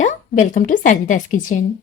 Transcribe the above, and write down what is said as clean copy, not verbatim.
Welcome to Sajida's kitchen.